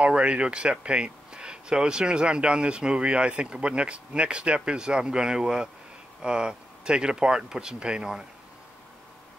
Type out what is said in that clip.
All ready to accept paint. So as soon as I'm done this movie, I think what next step is I'm going to take it apart and put some paint on it.